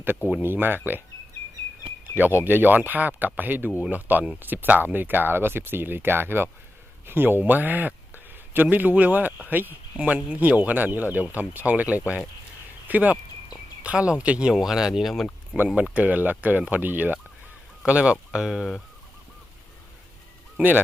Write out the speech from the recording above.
ตระกูลนี้มากเลย เดี๋ยวผมจะย้อนภาพกลับไปให้ดูเนาะตอน 13นาฬิกาแล้วก็ 14นาฬิกาคือแบบ เหี่ยวมาก จนไม่รู้เลยว่าเฮ้ยมันเหี่ยวขนาดนี้เหรอเดี๋ยวผมทำช่องเล็กๆไว้ให้ คือแบบ ถ้าลองจะเหี่ยวขนาดนี้นะมันเกินละเกินพอดีละ ก็เลยแบบ เออ นี่แหละ